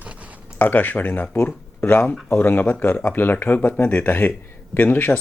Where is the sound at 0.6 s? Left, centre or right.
Left.